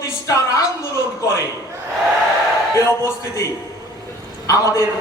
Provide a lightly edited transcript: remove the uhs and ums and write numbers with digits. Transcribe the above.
প্রতিষ্ঠার আন্দোলন করে। উপস্থিতি, আমাদের।